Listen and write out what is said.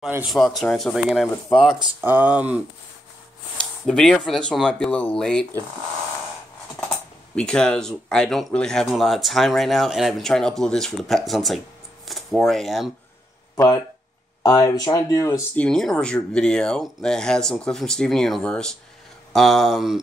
My name's Fox, right? So again, I'm with Fox. The video for this one might be a little late because I don't really have a lot of time right now, and I've been trying to upload this for the past since like 4 a.m. But I was trying to do a Steven Universe video that has some clips from Steven Universe.